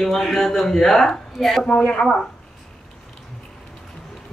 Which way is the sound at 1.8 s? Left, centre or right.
Left.